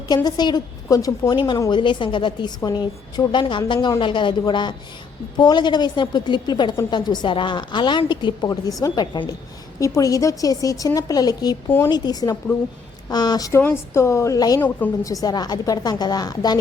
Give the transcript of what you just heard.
కింద సైడు కొంచెం పోనీ మనం వదిలేసాం కదా తీసుకొని, చూడడానికి అందంగా ఉండాలి కదా. అది కూడా పూల జడ వేసినప్పుడు క్లిప్లు పెడుతుంటాం చూసారా, అలాంటి క్లిప్ ఒకటి తీసుకొని పెట్టండి. ఇప్పుడు ఇది వచ్చేసి చిన్నపిల్లలకి పోనీ తీసినప్పుడు స్టోన్స్తో లైన్ ఒకటి ఉంటుంది చూసారా, అది పెడతాం కదా, దాని.